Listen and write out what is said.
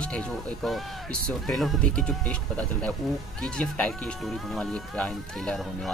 है, जो एक इस ट्रेलर को देख के जो टेस्ट पता चल रहा है वो KGF type की स्टोरी होने वाली है, क्राइम थ्रिलर होने वाली।